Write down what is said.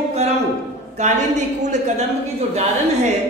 करूं, कालिंदी कूल कदम की जो डारन है।